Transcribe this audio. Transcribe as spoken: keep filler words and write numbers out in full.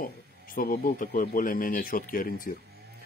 Чтобы был такой более-менее четкий ориентир.